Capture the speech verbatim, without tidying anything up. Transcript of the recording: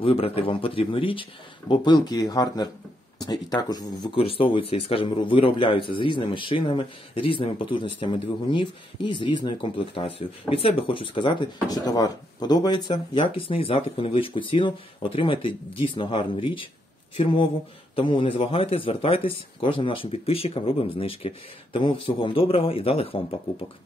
Вибрати вам потрібну річ, бо пилки Гартнер і також використовуються і, скажімо, виробляються з різними шинами, різними потужностями двигунів і з різною комплектацією. Від себе хочу сказати, що товар подобається, якісний, за таку невеличку ціну отримайте дійсно гарну річ фірмову, тому не звагайте, звертайтесь, кожним нашим підписчикам робимо знижки. Тому всього вам доброго і вдалих вам покупок.